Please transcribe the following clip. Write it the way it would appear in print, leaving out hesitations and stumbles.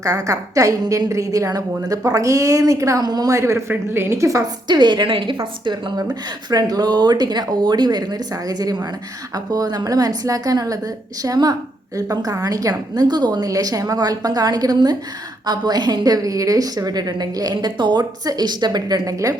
കറക്റ്റായി ഇന്ത്യൻ രീതിയിലാണ് പോകുന്നത്. പുറകേ നിൽക്കുന്ന അമ്മൂമ്മമാർ വരെ ഫ്രണ്ടിൽ എനിക്ക് ഫസ്റ്റ് വരണം, എനിക്ക് ഫസ്റ്റ് വരണം എന്ന് പറഞ്ഞ് ഫ്രണ്ടിലോട്ട് ഇങ്ങനെ ഓടി വരുന്നൊരു സാഹചര്യമാണ്. അപ്പോൾ നമ്മൾ മനസ്സിലാക്കാനുള്ളത് ക്ഷമ അല്പം കാണിക്കണം. നിങ്ങൾക്ക് തോന്നില്ലേ ക്ഷമ അല്പം കാണിക്കണം എന്ന്? അപ്പോൾ എന്റെ വീഡിയോ ഇഷ്ടപ്പെട്ടിട്ടുണ്ടെങ്കിൽ, എന്റെ തോട്ട്സ് ഇഷ്ടപ്പെട്ടിട്ടുണ്ടെങ്കിൽ.